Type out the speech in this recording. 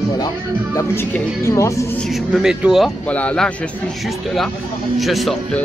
Voilà, la boutique est immense. Si je me mets dehors, voilà, là, je suis juste là, je sors.